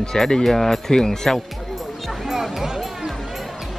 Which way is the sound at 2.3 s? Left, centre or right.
Centre.